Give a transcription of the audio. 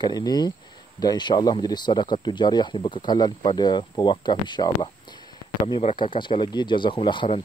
Ini dan insya-Allah menjadi sedekah jariah yang berkekalan pada pewakaf insya-Allah. Kami merakamkan sekali lagi jazakumullah khairan.